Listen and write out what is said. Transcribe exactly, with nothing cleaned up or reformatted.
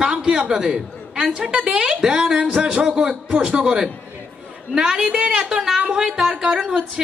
কাম কি আপনাদের? অ্যান্সারটা দেই। দেন, অ্যান্সার সহ প্রশ্ন করেন। নারীদের এত নাম হয় তার কারণ হচ্ছে।